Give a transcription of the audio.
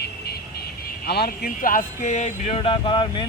আমার কিন্তু আজকে এই ভিডিওটা করার মেন